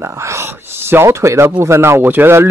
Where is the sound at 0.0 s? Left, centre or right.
Right.